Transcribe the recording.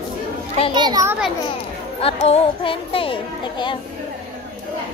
តែលឿន Open it. អត់ open ទេតែគេ។